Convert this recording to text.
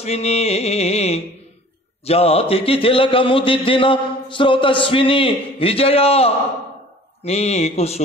జాతికి తిలకము దిద్దిన స్రోతస్విని విజయ నీకు.